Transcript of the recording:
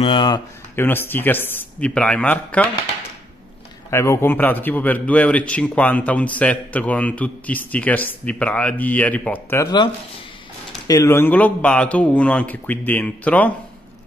E uno stickers di Primark. Avevo comprato tipo per 2,50 € un set con tutti i stickers di Harry Potter e l'ho inglobato uno anche qui dentro.